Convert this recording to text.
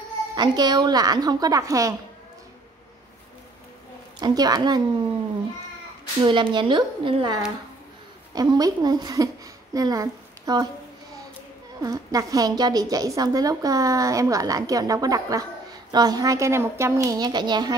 Anh kêu là anh không có đặt hàng. Anh kêu ảnh là người làm nhà nước nên là em không biết nên là thôi. Đặt hàng cho địa chỉ xong tới lúc em gọi là anh kêu anh đâu có đặt đâu. Rồi hai cây này 100.000 nha cả nhà.